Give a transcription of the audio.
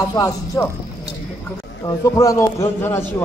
가수 아시죠? 소프라노 변선아 씨와.